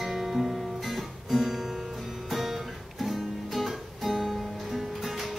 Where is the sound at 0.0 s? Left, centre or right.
Centre.